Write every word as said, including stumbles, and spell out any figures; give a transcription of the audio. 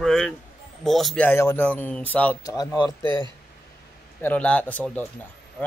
Bukas biyahe ako ng South tsaka Norte. Pero lahat na sold out na.